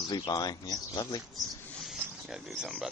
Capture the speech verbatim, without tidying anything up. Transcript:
Be fine. Yeah, lovely. Gotta do something about